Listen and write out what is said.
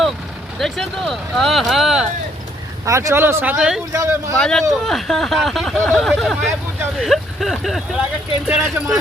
দেখছেন তো? হ্যাঁ, আর চলো সাথে বাজারটা। মায়াপুর যাবে, টেনশন আছে।